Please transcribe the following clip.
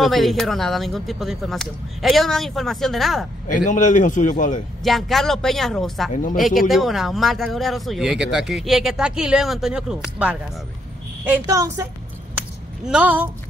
No me dijeron nada, ningún tipo de información. Ellos no me dan información de nada. ¿El nombre del hijo suyo cuál es? Giancarlo Peña Rosa. El nombre suyo. El que está en Bonao, Marta Gloria Rosa. ¿Y el que está aquí? Y el que está aquí, León Antonio Cruz Vargas. Entonces, no.